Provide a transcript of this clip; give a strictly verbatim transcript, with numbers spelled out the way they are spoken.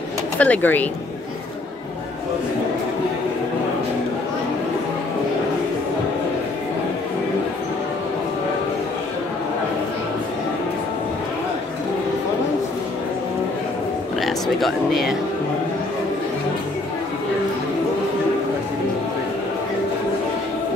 Filigree. What else we got in there?